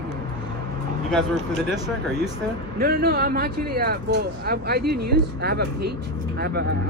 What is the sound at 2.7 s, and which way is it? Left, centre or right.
Speech, right.